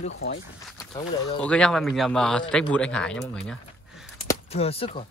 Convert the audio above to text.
Nước khói. Ok nhá, hôm nay mình làm thử thách vụt anh Hải nha mọi người nhá. Thừa sức rồi.